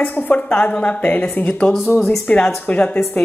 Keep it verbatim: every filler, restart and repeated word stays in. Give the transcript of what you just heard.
Confortável na pele, assim, de todos os inspirados que eu já testei.